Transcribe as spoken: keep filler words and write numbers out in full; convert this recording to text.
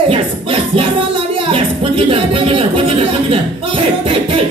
Yes, yes, yes. Yes, quicken them, quicken them, quicken them, quicken them. Take, take, take.